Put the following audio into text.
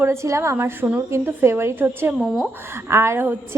করেছিলাম। আমার সোনুর কিন্তু ফেভারিট হচ্ছে মোমো, আর হচ্ছে।